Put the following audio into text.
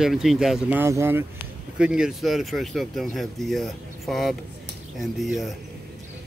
17,000 miles on it. I couldn't get it started. First off, don't have the fob and the